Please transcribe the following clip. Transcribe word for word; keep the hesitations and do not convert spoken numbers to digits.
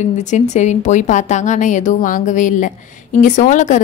இருந்துச்சுன்னு சரின்னு போய் பார்த்தாங்க. ஆனால் எதுவும் வாங்கவே இல்லை. இங்கே சோளக்கரு.